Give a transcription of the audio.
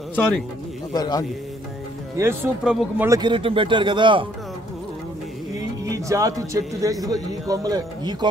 Sorry, యేసు ప్రభుకు ముళ్ళ కిరీటం పెట్టారు కదా, ఈ జాతి చెట్టుదే. ఇదిగో ఈ కొమ్మలే, ఈ.